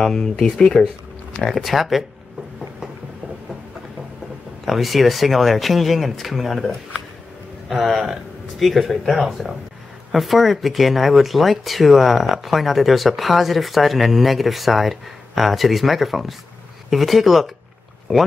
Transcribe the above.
The speakers. I could tap it. Now we see the signal there changing, and it's coming out of the speakers right there also. Before I begin, I would like to point out that there's a positive side and a negative side to these microphones. If you take a look, one